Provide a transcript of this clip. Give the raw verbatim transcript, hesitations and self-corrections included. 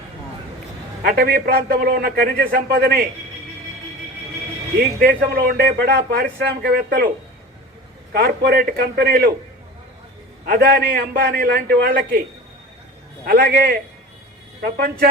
అటవీ ప్రాంతంలో ఉన్న ఖనిజ సంపదని ఈ దేశంలో ఉండే బడా పారిశ్రామికవేత్తలు, కార్పొరేట్ కంపెనీలు, అదానీ, అంబానీ లాంటి వాళ్ళకి, అలాగే ప్రపంచ.